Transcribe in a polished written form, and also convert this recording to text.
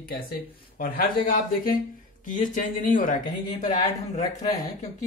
कैसे, और हर जगह आप देखें कि ये चेंज नहीं हो रहा है, कहीं कहीं पर ऐड हम रख रहे हैं क्योंकि।